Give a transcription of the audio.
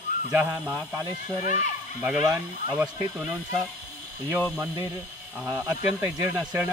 जहाँ महाकालेश्वर भगवान अवस्थित हुनुहुन्छ। यो मन्दिर अत्यन्तै जीर्ण शीर्ण।